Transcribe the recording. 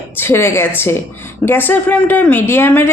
ছেড়ে গেছে। গ্যাসের ফ্লেমটা মিডিয়ামে।